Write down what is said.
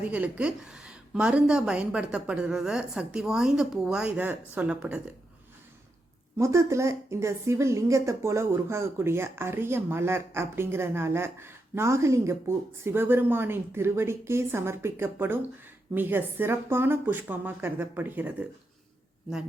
வியாதிகளுக்கு மருந்தாக பயன்படுத்தப்படுறத சக்தி வாய்ந்த பூவாக இதை சொல்லப்படுது. மொத்தத்தில் இந்த சிவலிங்கத்தை போல் உருவாகக்கூடிய அரிய மலர் அப்படிங்கிறதுனால நாகலிங்க பூ சிவபெருமானின் திருவடிக்கே சமர்ப்பிக்கப்படும் மிக சிறப்பான புஷ்பமாக கருதப்படுகிறது. நன்றி.